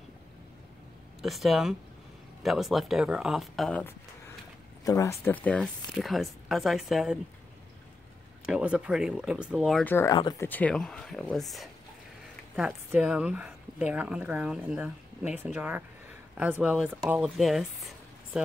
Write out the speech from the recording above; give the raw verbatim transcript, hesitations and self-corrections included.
The stem that was left over off of the rest of this, because as I said, it was a pretty, it was the larger out of the two. It was that stem there on the ground in the mason jar, as well as all of this. So.